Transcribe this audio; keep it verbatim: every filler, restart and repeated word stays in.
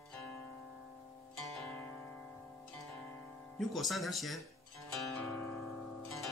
如果三条弦。